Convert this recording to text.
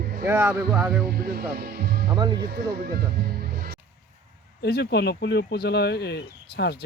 এর আগে অভিজ্ঞতা আছে, আমার নিজস্ব অভিজ্ঞতা। এই যে কর্ণফুলী উপজেলায় চাষ।